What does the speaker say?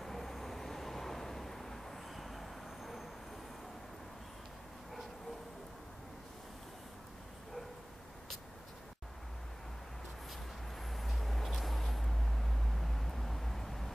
(no speech)